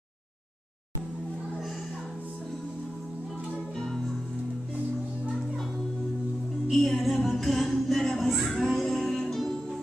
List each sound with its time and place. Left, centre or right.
6.7 s music: centre
8.3 s speech: centre
9.2 s music: centre